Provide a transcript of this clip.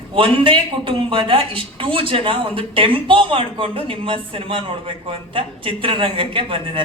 ಒಂದೇ ಕುಟುಂಬದ ಇಷ್ಟೂ ಜನ ಒಂದು ಟೆಂಪೋ ಮಾಡಿಕೊಂಡು ನಿಮ್ಮ ಸಿನಿಮಾ ನೋಡ್ಬೇಕು ಅಂತ ಚಿತ್ರರಂಗಕ್ಕೆ ಬಂದಿದ್ದಾರೆ.